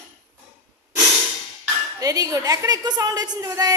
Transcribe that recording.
Very good. ఎక్కడ ఎక్కువ sound వచ్చింది ఉదయ్?